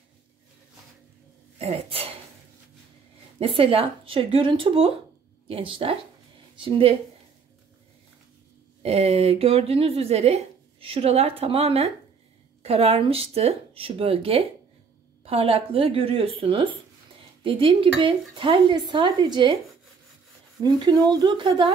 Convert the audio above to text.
Evet. Mesela şöyle görüntü bu gençler. Şimdi gördüğünüz üzere şuralar tamamen kararmıştı. Şu bölge. Parlaklığı görüyorsunuz. Dediğim gibi telle sadece mümkün olduğu kadar.